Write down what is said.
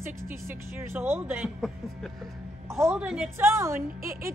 66 years old and holding its own.